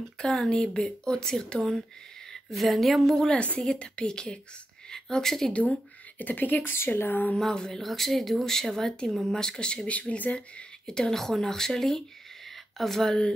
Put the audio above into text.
כאן אני בעוד סרטון, ואני אמור להשיג את ה pickaxe. רק שתדעו, את ה pickaxe של המארוול, רק שתדעו שעבדתי ממש קשה בשביל זה, יותר נכון אח שלי, אבל.